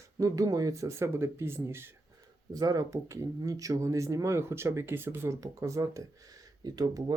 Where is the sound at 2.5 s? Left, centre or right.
Right.